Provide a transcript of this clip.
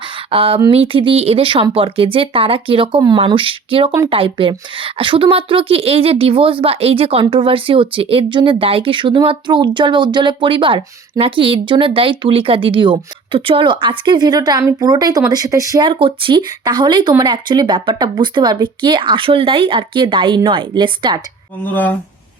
মিথিদি এদের সম্পর্কে, যে তারা কীরকম মানুষ, কীরকম টাইপের। শুধুমাত্র কি এই যে ডিভোর্স বা এই যে কন্ট্রোভার্সি হচ্ছে, এর জন্য দায়ী কি শুধুমাত্র উজ্জ্বল বা উজ্জ্বলের পরিবার, নাকি এর জন্য দায়ী তুলিকা দিদিও? তো চলো, আজকের ভিডিওটা আমি পুরোটাই তোমাদের সাথে শেয়ার করছি, তাহলেই তোমরা অ্যাকচুয়ালি ব্যাপারটা বুঝতে পারবে কে আসল দায়ী আর কে দায়ী নয়। Let's start. বন্ধুরা।